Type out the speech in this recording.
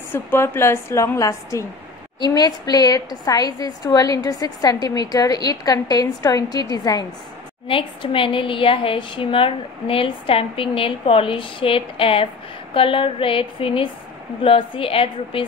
Super plus long lasting. Image plate size is 12 into 6 cm. It contains 20 designs. Next मैंने लिया है shimmer nail stamping nail polish shade F, colour red, finish glossy at